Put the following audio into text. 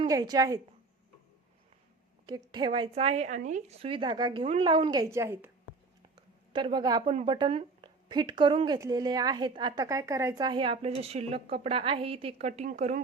घ्यायचे आहेत. केक ठेवायचा आहे आणि सुई धागा घेऊन लावून घ्यायचे आहेत. तर बघा, आपण बटन फिट करून घेतलेले आहेत. आता काय करायचं आहे, आपलं जे शिल्लक कपडा आहे ते कटिंग करून.